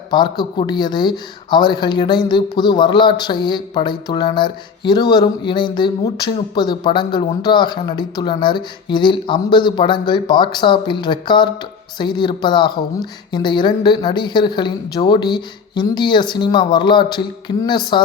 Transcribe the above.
பார்க்கக்கூடியது. அவர்கள் இணைந்து புது வரலாற்றையே படைத்துள்ளனர். இருவரும் இணைந்து 130 படங்கள் ஒன்றாக நடித்துள்ளனர். இதில் 50 படங்கள் பாக்ஸ் ஆபிஸில் ரெக்கார்ட் செய்திருப்பதாகவும், இந்த இரண்டு நடிகர்களின் ஜோடி இந்திய சினிமா வரலாற்றில் கின்னஸ்.